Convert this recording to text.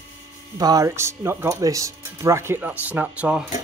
Bar, it's not got this bracket that's snapped off.